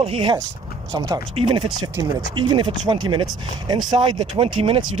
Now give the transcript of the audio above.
He has sometimes, even if it's 15 minutes, even if it's 20 minutes, inside the 20 minutes you